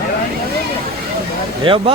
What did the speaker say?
હે બા.